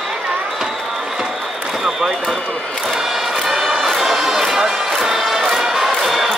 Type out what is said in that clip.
今バイトあるから。